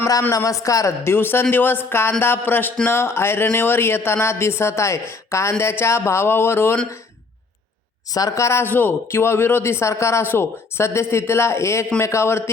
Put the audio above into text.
राम, नमस्कार. दिवसेंदिवस कांदा प्रश्न ऐरणीवर येताना दिसत आहे. कांद्याच्या भावावरून सरकार असो किंवा विरोधी सरकार असो, सद्यस्थितीला एकमेकावरती.